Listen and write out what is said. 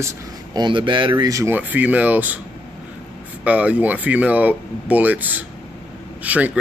On the batteries, you want females. You want female bullets. Shrink.